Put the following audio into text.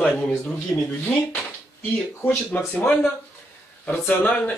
Знаниями с другими людьми и хочет максимально рационально.